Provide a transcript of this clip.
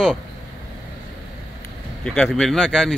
Και καθημερινά κάνει.